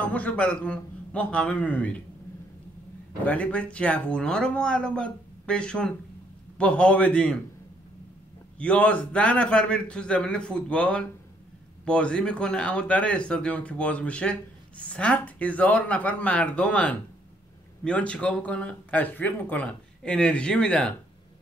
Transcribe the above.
تموم شد، بعد از ما همه می‌میریم. ولی به جوونا رو ما الان باید بهشون بها بدیم. 11 نفر می‌ره تو زمین فوتبال بازی می‌کنه، اما در استادیوم که باز می‌شه 100,000 نفر مردمن، میان چیکار می‌کنن؟ تشویق می‌کنن، انرژی می‌دن.